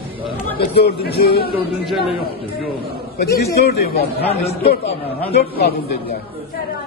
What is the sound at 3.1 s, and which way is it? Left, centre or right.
A man's voice, left.